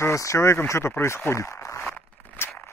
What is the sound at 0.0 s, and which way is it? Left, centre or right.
Speech, left.